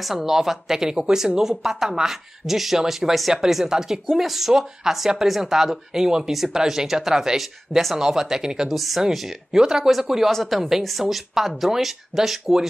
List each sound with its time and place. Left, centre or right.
0.0 s speech: centre
8.6 s speech: centre
9.6 s speech: centre
9.8 s speech: centre
10.3 s speech: centre